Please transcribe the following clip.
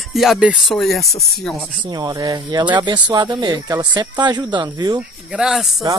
E abençoe essa senhora. Essa senhora, é. E ela é abençoada mesmo, que ela sempre tá ajudando, viu? Graças.